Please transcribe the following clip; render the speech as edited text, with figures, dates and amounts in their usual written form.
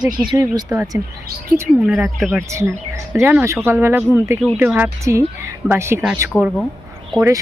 কিছুই বুঝতে পারছি না, কিছু মনে রাখতে পারছি না। জানো, সকালবেলা ঘুম থেকে উঠে ভাবছি বাসি কাজ করব, করে।